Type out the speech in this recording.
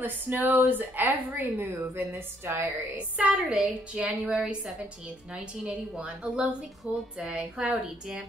The snow's every move in this diary. Saturday, January 17th, 1981. A lovely cold day, cloudy, damp,